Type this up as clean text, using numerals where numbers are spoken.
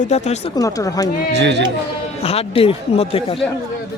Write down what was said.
দাঁত হয়েছে, কোনোটার হয়নি। জি জি। হাড্ডির মধ্যেকার।